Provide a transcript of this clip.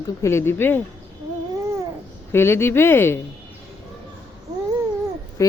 ফেলে দিবে, ফেলে দিবে।